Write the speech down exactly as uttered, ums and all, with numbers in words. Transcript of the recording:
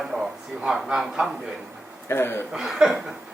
ออกสิฮอดวางถ้ำเดิน เออ